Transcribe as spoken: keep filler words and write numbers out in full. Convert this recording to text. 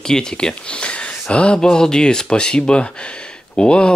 Пакетики. Обалдеть, спасибо. Вау.